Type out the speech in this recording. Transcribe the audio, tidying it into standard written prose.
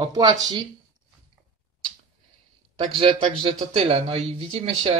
Opłaci. Także to tyle. No i widzimy się.